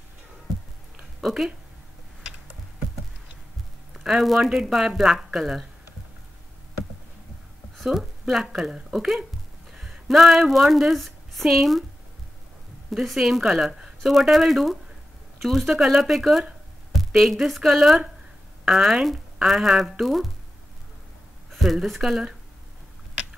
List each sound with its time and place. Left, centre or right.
3.9 s a sound: centre
4.2 s speech: centre
7.7 s speech: centre
12.9 s speech: centre
13.7 s a sound: centre
14.0 s a woman's voice: centre
21.5 s a woman's voice: centre